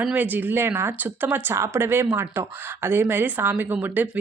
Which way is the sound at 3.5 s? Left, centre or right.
Right.